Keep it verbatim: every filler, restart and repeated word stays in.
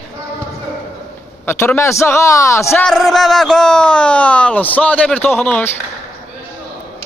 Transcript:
Ötürmə Zağa, zərbə və gol! Sadə bir toxunuş.